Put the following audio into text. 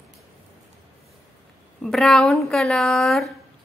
Brown colour.